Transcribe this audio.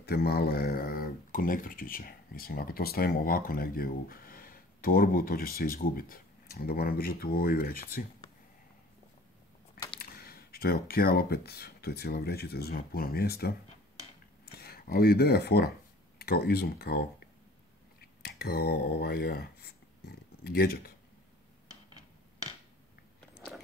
Te male konektorčiće. Mislim, ako to stavimo ovako negdje u torbu, to će se izgubiti. Onda moram držati u ovoj vrećici. Što je ok, ali opet, to je cijela vrećica, uzima puno mjesta. Ali ideja je fora. Kao izum, kao ovaj gadget.